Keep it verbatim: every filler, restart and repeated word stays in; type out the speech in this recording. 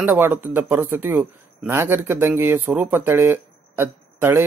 ತಾಂಡವಾಡುತ್ತಿದ್ದ ಪರಿಸ್ಥಿತಿಯು ನಾಗರಿಕ ದಂಗೆಯ ಸ್ವರೂಪ ತಳೆ ತಳೆ.